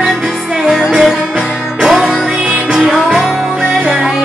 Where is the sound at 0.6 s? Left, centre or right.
Centre.